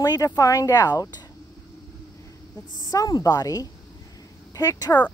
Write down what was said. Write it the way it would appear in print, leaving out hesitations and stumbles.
Only to find out that somebody picked her